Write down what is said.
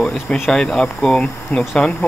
इसमें शायद आपको नुकसान हो।